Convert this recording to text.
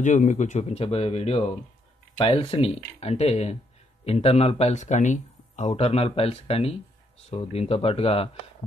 ఈరోజు మీకు చూపించబోయే వీడియో పైల్స్ని, అంటే ఇంటర్నల్ పైల్స్ కానీ అవుటర్నల్ పైల్స్ కానీ, సో దీంతోపాటుగా.